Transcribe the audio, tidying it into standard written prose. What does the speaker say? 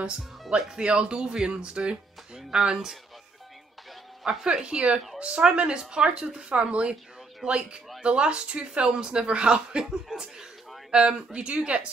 Like the Aldovians do. And I put here, Simon is part of the family, like the last two films never happened. You do get